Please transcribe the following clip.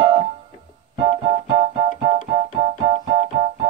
(no speech)